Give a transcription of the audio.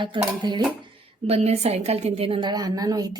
ಆಗ್ತದೆ ಅಂತ ಹೇಳಿ ಬಂದ್ಮೇಲೆ ಸಾಯಂಕಾಲ ತಿಂತೇನೆ ಅಂದಾಳ. ಅನ್ನನೂ ಐತಿ.